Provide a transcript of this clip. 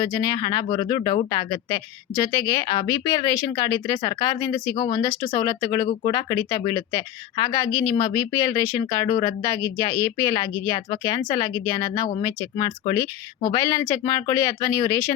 ಯೋಜನೆ ಹಣ ಬರೋದು ಡೌಟ್ ಆಗುತ್ತೆ. ಜೊತೆಗೆ BPL ration card ಇದ್ದರೆ ಸರ್ಕಾರದಿಂದ ಸಿಗೋ ಒಂದಷ್ಟು ಸವಲತ್ತುಗಳಿಗೂ ಕೂಡ ಕಡಿತ ಬೀಳುತ್ತೆ. ಹಾಗಾಗಿ ನಿಮ್ಮ BPL ration card ರದ್ದಾಗಿದೆಯಾ, APL ಆಗಿದೆಯಾ ಅಥವಾ ಕ್ಯಾನ್ಸಲ್ ಆಗಿದೆಯಾ ಅನ್ನೋದನ್ನ ಒಮ್ಮೆ ಚೆಕ್ ಮಾಡಿಸ್ಕೊಳ್ಳಿ. ಮೊಬೈಲ್ನಲ್ಲಿ ಚೆಕ್ ಮಾಡ್ಕೊಳ್ಳಿ ಅಥವಾ ನೀವು ರೇಷನ್.